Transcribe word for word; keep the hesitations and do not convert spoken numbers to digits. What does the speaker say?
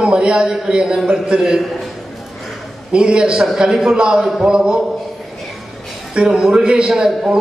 மரியாதைக்குரிய நண்பர் திரு நீதியரசர் கலிஃபுல்லாவை போலவோ திரு முருகேசனை போலவோ.